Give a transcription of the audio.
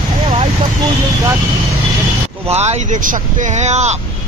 अरे भाई सब कुछ। तो भाई देख सकते हैं आप।